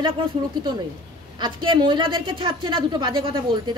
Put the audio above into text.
কোনো সুরক্ষিত নেই। আজকে মহিলাদেরকে ছাড়ছে না দুটো বাজে কথা বলতে।